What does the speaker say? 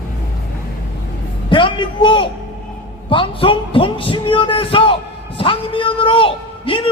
대한민국 방송통신위원회에서 상임위원으로.